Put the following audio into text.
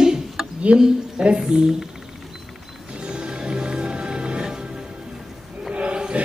Гимн России.